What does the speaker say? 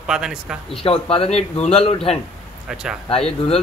उत्पादन इसका? इसका उत्पादन ये धुंधल और ठंड। अच्छा। हाँ, ये धुंधल।